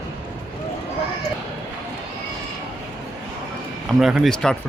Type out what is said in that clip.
আমরা এখন স্টার্টফোর্ড।